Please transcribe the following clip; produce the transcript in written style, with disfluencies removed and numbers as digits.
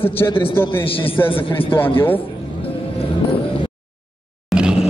460 за Христо Ангелов.